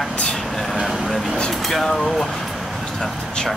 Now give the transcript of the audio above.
And ready to go. Just have to check.